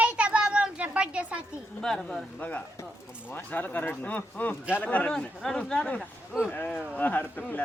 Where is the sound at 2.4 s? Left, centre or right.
Left.